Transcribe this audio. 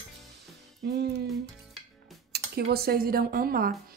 Que vocês irão amar.